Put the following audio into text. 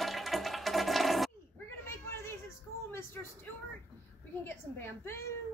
We're gonna make one of these at school, Mr. Stewart. We can get some bamboo.